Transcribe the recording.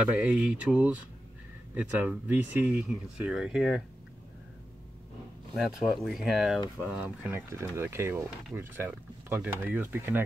By AETools. It's a VC, you can see right here. That's what we have connected into the cable. We just have it plugged into the USB